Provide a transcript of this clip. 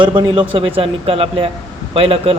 परभणी लोकसभेचा निकाल आपल्या पहिला कल.